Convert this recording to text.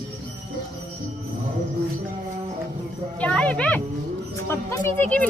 क्या है बे? बदतमीजी की भी।